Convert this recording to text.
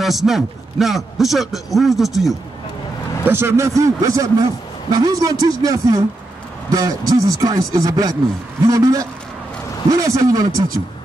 Us know. Now, who's this to you? That's your nephew? What's up, nephew? Now, who's going to teach nephew that Jesus Christ is a black man? You going to do that? What else are you going to teach him?